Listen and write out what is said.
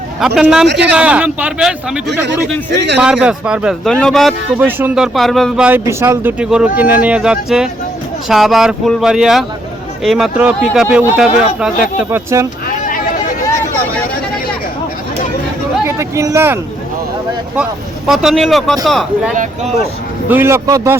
আপনার নাম কি ভাইয়া? আমার নাম পারভেজ, আমি দুটা গরু কিনছি। পারভেজ, পারভেজ, ধন্যবাদ। খুবই সুন্দর পারভেজ ভাই বিশাল দুটি গরু কিনে নিয়ে যাচ্ছে সাভার ফুলবাড়িয়া। এইমাত্র পিক আপে উঠাবে, আপনারা দেখতে পাচ্ছেন। গরু কেটে কিনলেন, কত নিল? কত? 2,10,000।